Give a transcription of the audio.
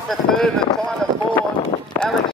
For third with Tyler Ford, Alex.